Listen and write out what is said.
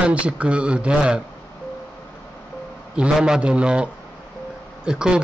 地区で今までの工